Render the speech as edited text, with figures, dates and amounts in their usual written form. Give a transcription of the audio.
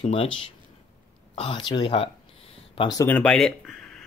Too much. Oh, it's really hot. But I'm still gonna bite it.